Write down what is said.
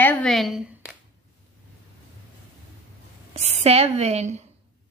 7, 7.